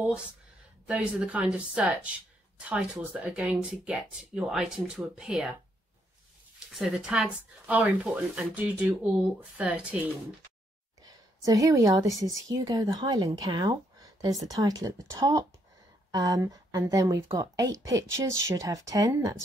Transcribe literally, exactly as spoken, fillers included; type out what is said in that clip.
Horse. Those are the kind of search titles that are going to get your item to appear. So the tags are important and do do all thirteen. So here we are, this is Hugo the Highland Cow. There's the title at the top, um, and then we've got eight pictures, should have ten, that's